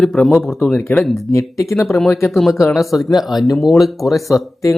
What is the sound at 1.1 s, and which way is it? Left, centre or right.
Speech, left.